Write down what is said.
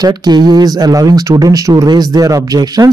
KEA is allowing students to raise their objections.